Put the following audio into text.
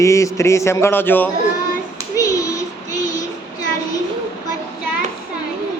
20, 30 એમ ગણો છો. 10, 20, 30, 40, 50, 60.